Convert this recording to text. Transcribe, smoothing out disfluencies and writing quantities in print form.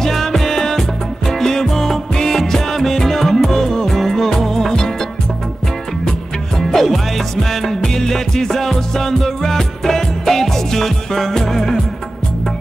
Jamming, you won't be jamming no more. The wise man built his house on the rock and it stood firm.